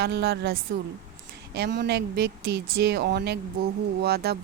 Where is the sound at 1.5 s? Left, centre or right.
Right.